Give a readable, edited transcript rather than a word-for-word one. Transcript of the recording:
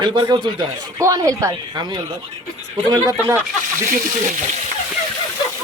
হেল্পারকেও তুলতে হয়। কোন হেল্পার? আমি হেল্পার, প্রথম হেল্পার, তোমরা দ্বিতীয়, তৃতীয় হেল্পার।